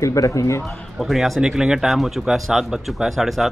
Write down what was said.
पे रखेंगे और फिर यहाँ से निकलेंगे। टाइम हो चुका है, 7 बज चुका है, 7:30।